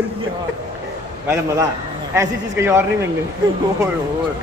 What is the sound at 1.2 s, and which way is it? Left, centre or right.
A man's voice, centre.